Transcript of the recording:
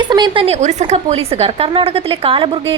സമയം തന്നെ ഒരു സംഘം പോലീസുകാർ കർണാടകത്തിലെ കാലബുർഗയിൽ